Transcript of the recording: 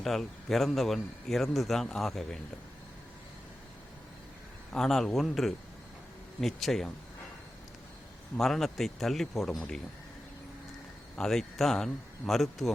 என்றால் பிறந்தவன் இறந்துதான் ஆக வேண்டும். ஆனால் ஒன்று நிச்சயம், மரணத்தை தள்ளி போட முடியும். அதைத்தான் மருத்துவ.